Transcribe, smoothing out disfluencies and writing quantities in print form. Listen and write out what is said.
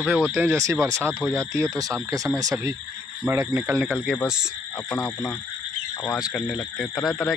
होते हैं, जैसी बरसात हो जाती है तो शाम के समय सभी मेढक निकल निकल के बस अपना अपना आवाज़ करने लगते हैं। तरह तरह।